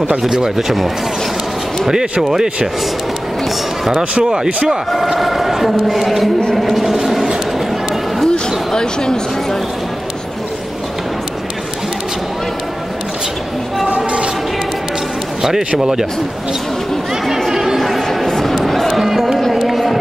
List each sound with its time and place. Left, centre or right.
0.2 s speech: centre
0.6 s speech: centre
1.9 s speech: centre
5.2 s speech: centre
6.5 s a sound: centre
6.8 s a sound: centre
8.7 s speech: left
13.8 s a sound: right
15.8 s speech: centre
17.5 s music: centre
17.7 s a sound: centre
18.6 s run: centre